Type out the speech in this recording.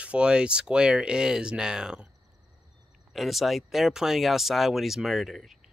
Floyd Square is now. And it's like they're playing outside when he's murdered.